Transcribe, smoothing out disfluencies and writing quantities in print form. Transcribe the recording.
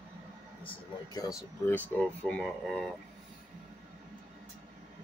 This is my Castle Briscoe for my.